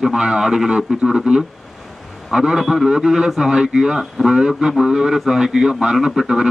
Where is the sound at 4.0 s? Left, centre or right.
Centre.